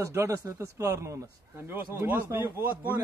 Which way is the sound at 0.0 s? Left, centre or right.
Right.